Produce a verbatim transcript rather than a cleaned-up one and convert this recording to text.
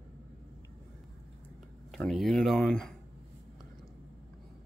Turn the unit on.